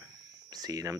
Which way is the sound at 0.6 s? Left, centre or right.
Right.